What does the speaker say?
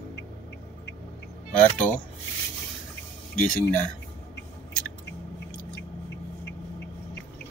Ato, gising na.